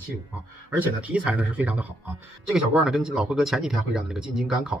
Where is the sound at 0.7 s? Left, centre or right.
Centre.